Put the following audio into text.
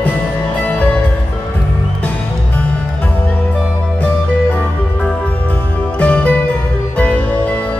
(no speech)